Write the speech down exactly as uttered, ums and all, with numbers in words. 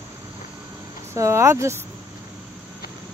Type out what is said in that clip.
So I'll just